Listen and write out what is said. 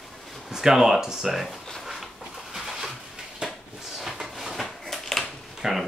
He's got a lot to say. It's kind of